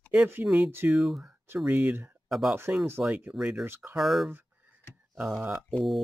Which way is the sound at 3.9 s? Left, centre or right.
Centre.